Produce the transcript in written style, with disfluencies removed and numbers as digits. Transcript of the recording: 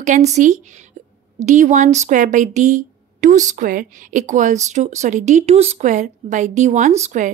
You can see d1 square by d2 square equals to, sorry, d2 square by d1 square.